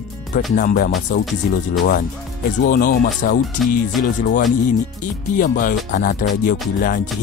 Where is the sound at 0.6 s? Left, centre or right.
Left.